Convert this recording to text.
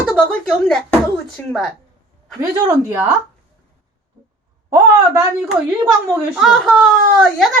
도 먹을 게 없네. 어우 정말. 왜 저런디야? 난 이거 일광 먹였슈. 어허, 얘가.